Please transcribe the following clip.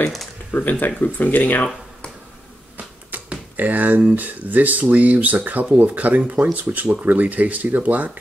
To prevent that group from getting out. And this leaves a couple of cutting points which look really tasty to black.